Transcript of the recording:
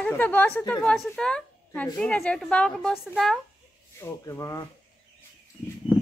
তো বসো তো, বসো তো। হ্যাঁ ঠিক আছে, একটু বাবাকে বসতে দাও। ওকে মা।